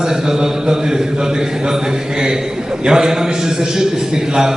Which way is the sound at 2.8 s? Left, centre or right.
Right.